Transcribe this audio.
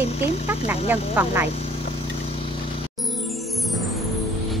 Tìm kiếm các nạn nhân còn lại.